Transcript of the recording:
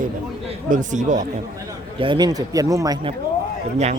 เบิ่งสีบ่ออกนะครับ เดี๋ยวแอดมินจะเปลี่ยนมุมใหม่นะครับ เดี๋ยวผมย่าง